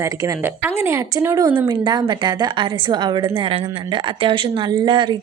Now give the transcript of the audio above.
സംസാരിക്കുന്നുണ്ട്. അങ്ങനെ അച്ഛനോടും ഒന്നും മിണ്ടാൻ പറ്റാതെ അരസു അവിടെ നിന്ന് ഇറങ്ങുന്നുണ്ട്. അത്യാവശ്യം നല്ല